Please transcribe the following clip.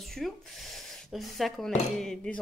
Sûr. C'est ça qu'on a des.